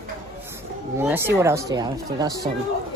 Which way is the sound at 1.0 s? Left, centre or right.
Centre.